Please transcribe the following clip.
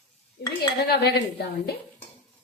ఇవి ఎర్రగా వేగనిద్దామండి.